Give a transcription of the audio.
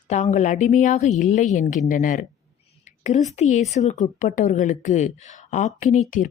தாங்கள் அடிமையாக இல்லை என்கின்றனர். கிறிஸ்து இயேசுவுக்குட்பட்டவர்களுக்கு ஆக்கினை.